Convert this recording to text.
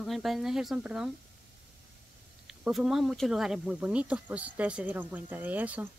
Con el padrino Gerson, perdón. Pues fuimos a muchos lugares muy bonitos, pues ustedes se dieron cuenta de eso.